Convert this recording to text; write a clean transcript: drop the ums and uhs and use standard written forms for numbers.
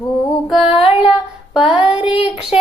ಹೂಗಳ ಪರೀಕ್ಷೆ.